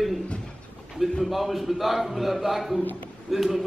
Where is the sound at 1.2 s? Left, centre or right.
Centre.